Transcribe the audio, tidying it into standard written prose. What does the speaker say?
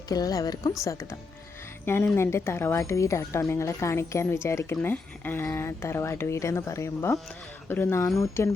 എല്ലാവർക്കും സ്വാഗതം. ഞാനിന്ന് എന്റെ തറവാട്ട് വീടാട്ടോ നിങ്ങളെ കാണിക്കാൻ വിചാരിക്കുന്ന. തറവാട്ട് വീടെന്ന് പറയുമ്പോൾ ഒരു 480